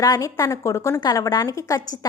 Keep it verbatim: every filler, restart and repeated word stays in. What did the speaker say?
రుద్రాని తన కొడుకును కలవడానికి ఖచ్చితంగా.